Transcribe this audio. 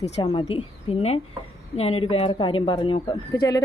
മതി. പിന്നെ ഞാനൊരു വേറെ കാര്യം പറഞ്ഞു നോക്കാം. ഇപ്പോൾ ചിലർ.